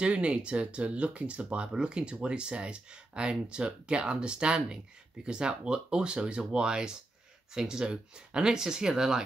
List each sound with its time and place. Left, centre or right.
0.0 s speech: right